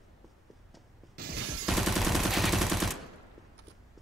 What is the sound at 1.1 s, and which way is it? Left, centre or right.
Shatter, right.